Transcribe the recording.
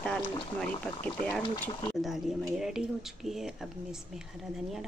दाल हमारी पक के तैयार हो चुकी है। दाल ये हमारी रेडी हो चुकी है। अब मैं इसमें हरा धनिया।